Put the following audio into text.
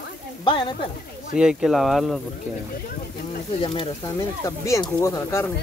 Vaya, no hay pena. Sí, hay que lavarlos porque... Eso ya mero, está, miren, está bien jugosa la carne.